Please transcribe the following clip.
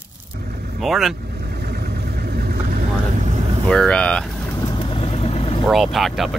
Morning. Morning. We're all packed up.